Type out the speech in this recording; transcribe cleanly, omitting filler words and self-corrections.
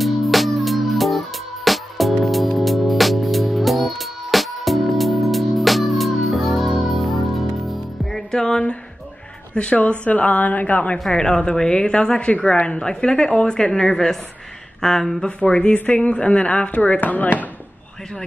We're done. The show's still on. I got my part out of the way. That was actually grand. I feel like I always get nervous before these things, and then afterwards I'm like, why did I